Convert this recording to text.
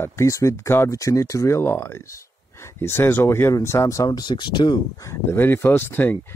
That peace with God which you need to realize. He says over here in Psalm 76:2, the very first thing,